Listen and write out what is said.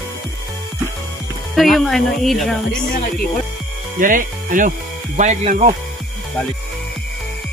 Ito yung ano, e-drums. Dire, ano, balik lang ko. Balik.